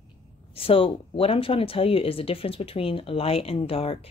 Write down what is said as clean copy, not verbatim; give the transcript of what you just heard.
So what I'm trying to tell you is the difference between light and dark.